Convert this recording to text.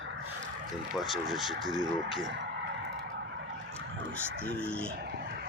Тим паче вже 4 роки ростив її.